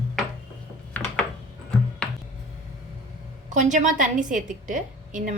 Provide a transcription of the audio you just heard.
கொஞ்சமாக தண்ணி சேர்த்துக்கிட்டு இந்த